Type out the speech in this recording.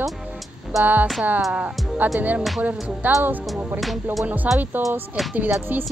Vas a tener mejores resultados, como por ejemplo buenos hábitos, actividad física.